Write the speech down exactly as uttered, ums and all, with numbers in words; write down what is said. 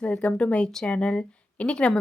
Welcome to my channel. இன்றைக்கி நம்ம